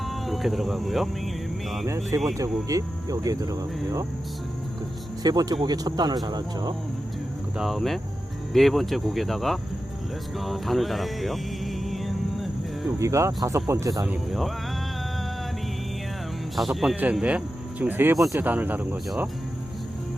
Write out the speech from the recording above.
이렇게 들어가고요. 그 다음에 세 번째 곡이 여기에 들어가고요. 세 번째 곡에 첫 단을 달았죠. 그 다음에 네 번째 곡에다가 단을 달았고요. 여기가 다섯 번째 단이고요. 다섯 번째인데 지금 세 번째 단을 달은 거죠.